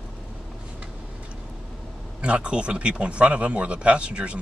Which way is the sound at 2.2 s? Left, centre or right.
Right.